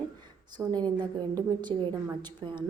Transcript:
So నేను ఇందాక ఎండుమిర్చి వేయడం మర్చిపోయాను.